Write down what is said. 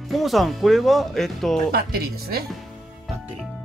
ももさん、これはバッテリーですね。バッテリー。